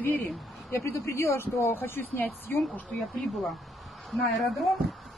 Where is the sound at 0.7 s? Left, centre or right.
Left.